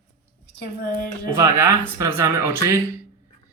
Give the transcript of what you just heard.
Chciałem powiedzieć, że Uwaga, sprawdzamy oczy.